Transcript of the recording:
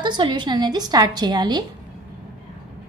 Solution అనేది start చేయాలి.